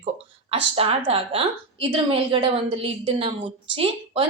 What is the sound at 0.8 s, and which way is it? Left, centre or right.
A woman's voice, right.